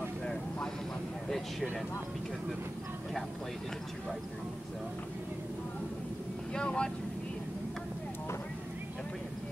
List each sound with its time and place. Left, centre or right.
0.2 s vehicle: centre
6.5 s speech: centre